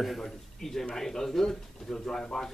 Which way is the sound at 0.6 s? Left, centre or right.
Centre.